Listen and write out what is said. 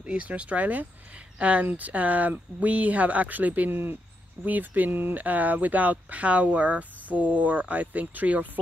Eastern Australia, and we have actually been without power for I think 3 or 4.